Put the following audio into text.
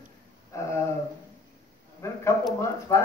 Been a couple months back.